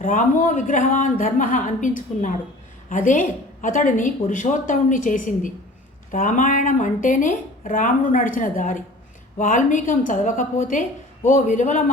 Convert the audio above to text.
రామో విగ్రహవాన్ ధర్మః అనిపించుకున్నాడు. అదే అతడిని పురుషోత్తముణ్ణి చేసింది. రామాయణం అంటేనే రాముడు నడిచిన దారి. వాల్మీకం చదవకపోతే ఓ విలువల.